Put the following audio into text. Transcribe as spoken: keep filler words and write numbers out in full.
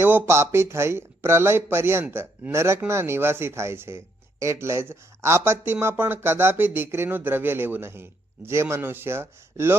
તેઓ પાપી થઈ પ્રલય પર્યંત નરકના નિવાસી થાય છે. એટલે જ આપત્તિમાં પણ કદાપી દીકરીનું દ્રવ્ય લેવું નહીં. જે મનુષ્ય.